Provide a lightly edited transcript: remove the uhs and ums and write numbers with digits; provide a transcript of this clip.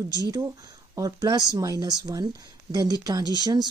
0 or plus minus 1, then the transitions